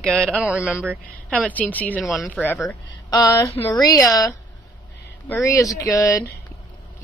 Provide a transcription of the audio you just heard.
Good. I don't remember. Haven't seen season 1 in forever. Maria's good.